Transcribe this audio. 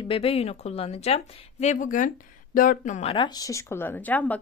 Bebe yünü kullanacağım ve bugün 4 numara şiş kullanacağım.